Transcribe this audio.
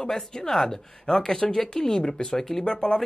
Soubesse de nada. É uma questão de equilíbrio, pessoal. Equilíbrio é a palavra.